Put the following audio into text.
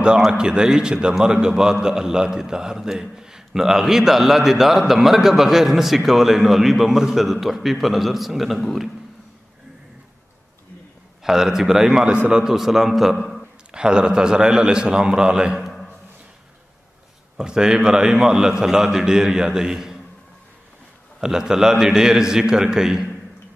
دا عقیده یې چې د مرګ بعد د الله دیدار دی، نو هغوی د الله دیدار د مرګ بغیر نسی کولای، نو هغوی به مرګ ته د تحفې په نظر څنګه نه ګوري؟ حضرت ابراهیم علیه السلام ته حضرت عزرائیل علیه السلام راغلی، ورته ابراهیم، الله تعالی دې ډېر یادوي، الله تعالی دې ډېر ذکر کوي.